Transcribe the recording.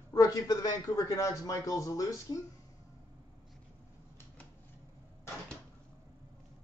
Rookie for the Vancouver Canucks, Michael Zalewski.